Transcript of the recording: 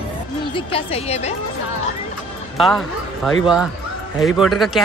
Music क्या सही है बे? वाह भाई वाह, हैरी पॉटर का क्या।